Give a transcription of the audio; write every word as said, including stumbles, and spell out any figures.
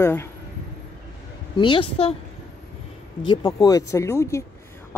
Место, где покоятся люди.